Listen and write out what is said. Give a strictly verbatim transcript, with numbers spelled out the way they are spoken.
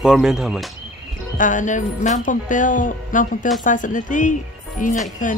ព័ត៌មានថាម៉េច? អឺនៅម៉ោងប្រាំពីរម៉ោងប្រាំពីរសែសិបនាទីយើងអាចឃើញ។